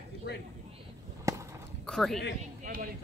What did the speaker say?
Great.